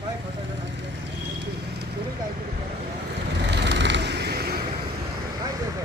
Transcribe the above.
काय खोटा तुम्ही काहीतरी करा. काय ते?